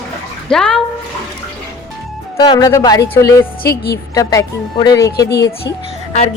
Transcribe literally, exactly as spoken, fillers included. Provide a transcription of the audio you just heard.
যাও। তো আমরা তো বাড়ি চলে এসেছি, গিফটটা প্যাকিং করে রেখে দিয়েছি। আর।